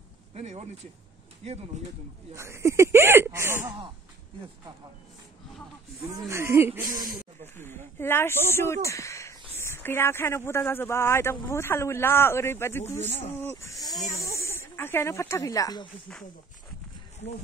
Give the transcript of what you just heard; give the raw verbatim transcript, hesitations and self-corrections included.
नहीं नहीं और नीचे, ये दोनों ये दोनों। हाँ हाँ हाँ यस हाँ हाँ। लास्ट शुट गैला, आखायानो बदा जाजोब्बाय, दा बहुद हालौला, ओरैबायदि गुसु, आखायानो फात्ता गैला।